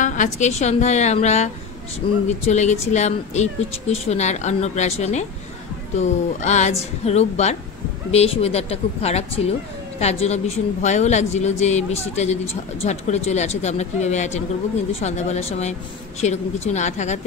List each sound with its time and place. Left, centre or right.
0.0 s speech: left